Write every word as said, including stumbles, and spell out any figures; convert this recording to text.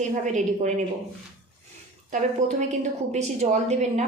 এইভাবে রেডি করে নেব। তবে প্রথমে কিন্তু খুব বেশি জল দেবেন না।